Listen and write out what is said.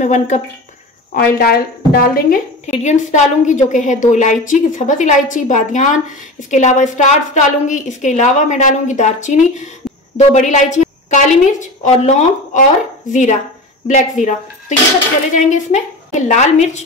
1 cup oil डाल देंगे। Ingredients डालूंगी जो कि है 2 इलायची, सब्ज़ इलायची, बादियान, इसके अलावा स्टार्च डालूंगी, इसके अलावा मैं डालूंगी दालचीनी, 2 बड़ी इलायची, काली मिर्च और लौंग और ज़ीरा, ब्लैक ज़ीरा। तो ये सब चले जाएंगे इसमें। लाल मिर्च।